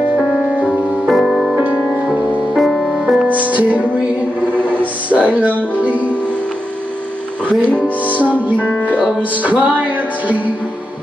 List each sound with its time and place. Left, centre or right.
0.7 s music: centre
1.5 s music: centre
3.3 s music: centre
5.1 s music: centre
8.1 s music: centre